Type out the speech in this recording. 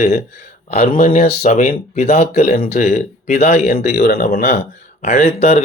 அர்மேனியா சபையின் பிதாக்கள் என்று, பிதா என்று இவர் என்ன பண்ணால் அழைத்தார்கள்.